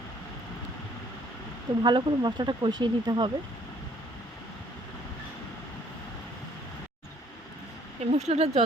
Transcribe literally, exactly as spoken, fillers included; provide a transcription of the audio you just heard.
তো ভালো করে মশলাটা কষিয়ে নিতে হবে। এই মশলাটা।